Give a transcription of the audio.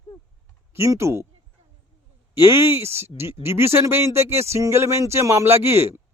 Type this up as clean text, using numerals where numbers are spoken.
কিন্তু এই division bench থেকে সিঙ্গেল বেঞ্চে মামলা গিয়ে।